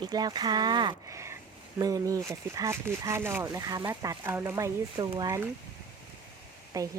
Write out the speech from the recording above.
อีกแล้วค่ะ มื้อนี้ก็สิพาพี่พาน้องนะคะ มาตัดเอาหน่อไม้อยู่สวน ไปเฮ็